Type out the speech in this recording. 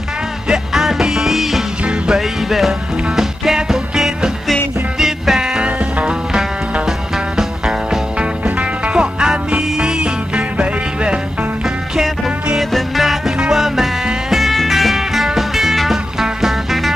Yeah, I need you, baby. Can't forget the things you did bad. Oh, I need you, baby. Can't forget the night you were mine.